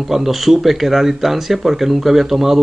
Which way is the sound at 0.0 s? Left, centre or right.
Centre.